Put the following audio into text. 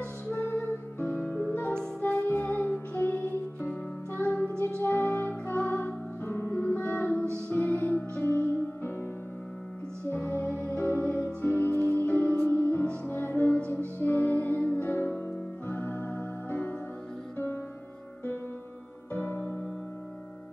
Do stajenki, tam gdzie czeka malusieńki, gdzie dziś narodził się nam Pan.